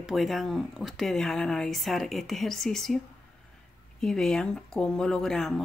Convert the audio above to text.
Puedan ustedes al analizar este ejercicio y vean cómo logramos.